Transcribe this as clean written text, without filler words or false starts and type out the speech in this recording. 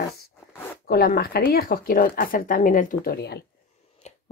Con las mascarillas, que os quiero hacer también el tutorial.